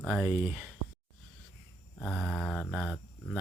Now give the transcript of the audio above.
Ay na.